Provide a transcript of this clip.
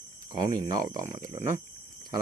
ခေါင်းတွေနောက်သွားမှာလို့နော်။